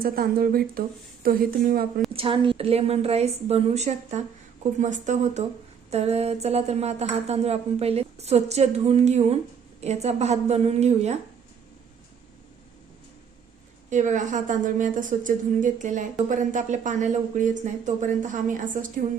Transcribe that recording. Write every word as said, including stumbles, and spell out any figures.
तांदूळ भेटतो, तोही तुम्ही वापरून छान लेमन राईस बनवू शकता, खूप मस्त होतो. तर चला तर मग आता हा तांदूळ आपण पहिले स्वच्छ धुवून घेऊन याचा भात बनवून घेऊया. हे बघा, हा तांदूळ मी आता स्वच्छ धुवून घेतलेला आहे. तोपर्यंत आपल्या पाण्याला उकळी येत नाही तोपर्यंत हा मी असंच ठेवून.